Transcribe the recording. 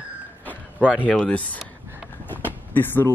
Right here with this little